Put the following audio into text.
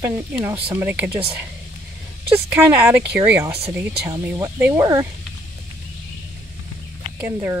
And, you know, somebody could just kind of out of curiosity tell me what they were. Again, they're